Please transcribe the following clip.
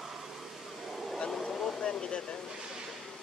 Anu, pen kita teh.